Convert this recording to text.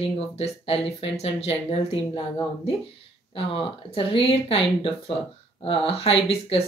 Of this elephants and jungle theme లాగా ఉంది. It's rare kind of hibiscus.